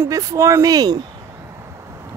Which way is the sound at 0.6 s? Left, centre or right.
Right.